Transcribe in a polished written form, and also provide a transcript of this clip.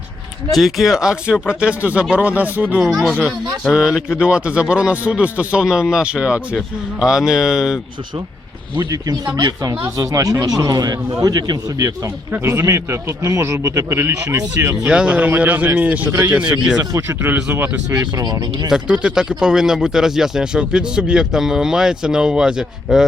Тільки акцію протесту заборона суду може ліквідувати, заборона суду стосовно нашої акції, а не Що? Будь-яким суб'єктом тут зазначено, шановний, будь-яким суб'єктом. Розумієте, тут не можуть бути перелічені всі абсолютно Я не громадяни розумію, що таке України, які суб'єкт. захочуть реалізувати свої права. Розумієте? Так тут і так і повинно бути роз'яснення, що під суб'єктом мається на увазі.